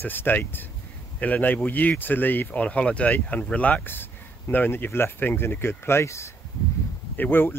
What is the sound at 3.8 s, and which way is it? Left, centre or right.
Speech, left.